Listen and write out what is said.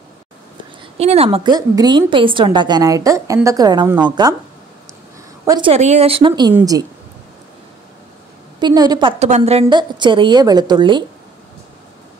ഇനി നമുക്ക് green paste ഉണ്ടാക്കാനായിട്ട് എന്തൊക്കെ വേണമെന്ന് നോക്കാം. ഒരു ചെറിയ കഷ്ണം ഇഞ്ചി, പിന്നെ ഒരു 10-12 ചെറിയ വെളുത്തുള്ളി,